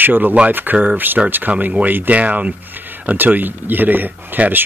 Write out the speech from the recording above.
Show the life curve starts coming way down until you hit a catastrophic.